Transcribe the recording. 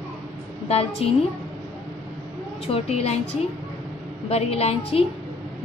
दालचीनी, छोटी इलायची, बड़ी इलायची।